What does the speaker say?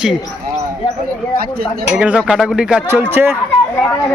এখানে সব কাটাকুটি কাজ চলছে।